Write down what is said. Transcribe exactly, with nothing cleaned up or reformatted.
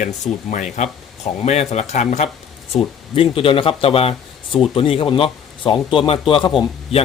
ยนสูตรใหม่ครับของแม่สารคามนะครับ สูตรวิ่งตัวเดียวนะครับ แต่ว่าสูตรตัวนี้ครับผมเนาะสองตัวมาตัวครับผมยัง